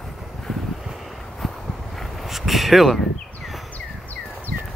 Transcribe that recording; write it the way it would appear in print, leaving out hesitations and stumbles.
It's killing me.